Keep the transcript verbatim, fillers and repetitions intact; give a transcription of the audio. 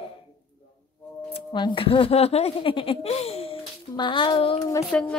Mangkoy. Mau ngosong.